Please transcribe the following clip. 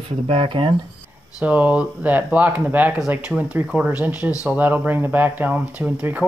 For the back end. So that block in the back is like 2 3/4 inches, so that'll bring the back down 2 3/4.